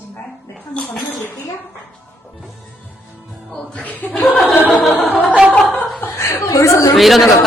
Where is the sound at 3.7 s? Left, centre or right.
Left.